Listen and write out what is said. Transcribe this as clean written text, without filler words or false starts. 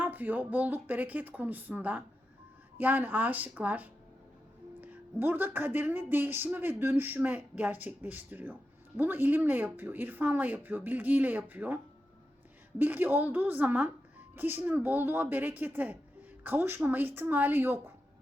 Yapıyor? Bolluk bereket konusunda, yani aşıklar burada kaderini değişime ve dönüşüme gerçekleştiriyor. Bunu ilimle yapıyor, irfanla yapıyor, bilgiyle yapıyor. Bilgi olduğu zaman kişinin bolluğa, berekete kavuşmama ihtimali yok.